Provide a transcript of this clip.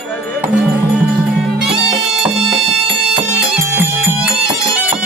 (no speech)